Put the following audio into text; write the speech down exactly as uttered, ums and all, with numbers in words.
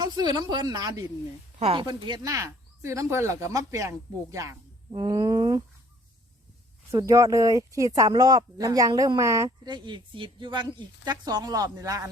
เขาซื้อน้ำเพิ่นหนาดินนี่ ค่ะ ที่เพิ่นเฮ็ดหน้าซื้อน้ำเพิ่นแล้วก็มาแปลงปลูกอย่าง อืม สุดยอดเลย ฉีดสามรอบ น้ำยางเริ่มมา ได้อีกสีดอยู่วังอีกจักสองรอบนี่ละ.